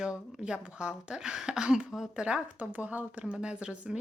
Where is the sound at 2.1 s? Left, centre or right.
Centre.